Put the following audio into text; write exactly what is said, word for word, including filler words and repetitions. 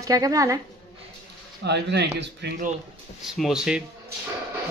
क्या क्या बनाना है? आज बनाएंगे स्प्रिंग रोल, समोसे।